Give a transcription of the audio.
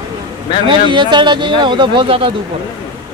Ma'am ये side आ जाइए ना, उधर बहुत ज़्यादा धूप हो रहा है।